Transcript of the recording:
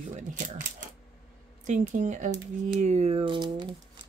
You in here. Thinking of you.